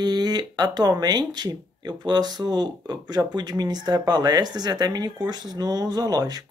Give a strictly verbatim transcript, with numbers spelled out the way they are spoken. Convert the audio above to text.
E atualmente eu posso, eu já pude ministrar palestras e até minicursos no zoológico.